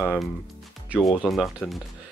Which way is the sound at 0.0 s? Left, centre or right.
Centre.